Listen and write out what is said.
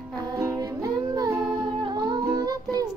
I remember all the things.